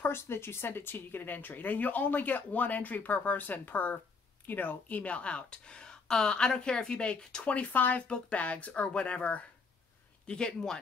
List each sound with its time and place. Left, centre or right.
0.0 s speech: left; by 10.8 s centre